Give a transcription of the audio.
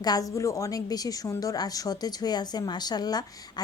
গাছগুলো অনেক বেশি সুন্দর আর সতেজ হয়ে আছে মাশাআল্লাহ।